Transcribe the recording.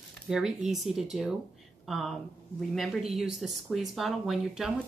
Very easy to do. Remember to use the squeeze bottle. When you're done with